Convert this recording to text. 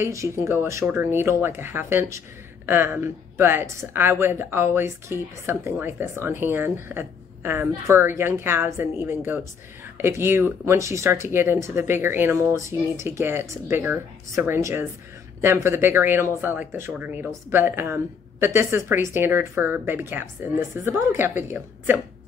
You can go a shorter needle, like a half inch. But I would always keep something like this on hand for young calves and even goats. Once you start to get into the bigger animals, you need to get bigger syringes. For the bigger animals, I like the shorter needles, but this is pretty standard for baby calves, and this is a bottle cap video. So.